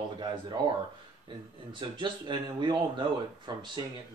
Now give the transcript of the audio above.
All the guys that are. And so just and we all know it from seeing it.